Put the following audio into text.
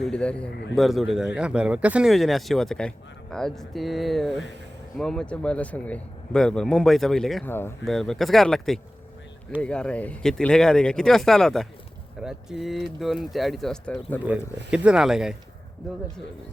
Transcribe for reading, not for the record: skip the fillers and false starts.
जोडीदार आहे आम्ही. बरं, जोडीदार आहे का? बरं बरं कसं नियोजन आहे आज शिवाचं काय? आज ते मामाच्या बाला संघ आहे. बरं बरं मुंबईचा बैल आहे का? हा. बरं बरं कसं गार लागते? लय गार आहे. किती लय गार आहे का? किती वाजता आला होता? रात्री 2 ते 2:30 वाजता उतरलो. बरं बरं किती जण आलाय काय? दोघंच आहे.